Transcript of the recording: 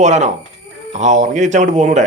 പോരാനോ? ആ ഉറങ്ങി വെച്ചാൽ അങ്ങോട്ട് പോന്നൂടെ.